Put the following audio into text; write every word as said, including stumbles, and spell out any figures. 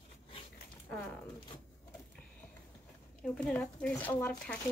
Um, I open it up. There's a lot of packing.